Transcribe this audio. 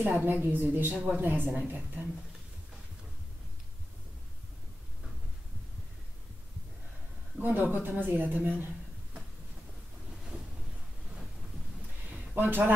Szilárd meggyőződésem volt, nehezen engedtem. Gondolkodtam az életemen. Van családom,